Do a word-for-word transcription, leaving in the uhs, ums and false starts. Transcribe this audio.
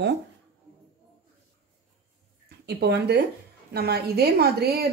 இப்போ வந்து நம்ம இதே மாதிரியே.